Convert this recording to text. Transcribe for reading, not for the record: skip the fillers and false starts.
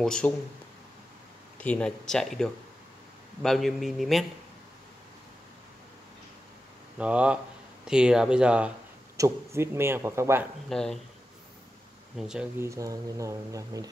Một xung thì là chạy được bao nhiêu mm. Đó, thì là bây giờ trục vít me của các bạn đây, mình sẽ ghi ra như nào nhỉ? Mình.